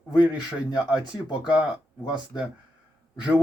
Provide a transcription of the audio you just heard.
Вирішення, а ці поки, власне, живуть.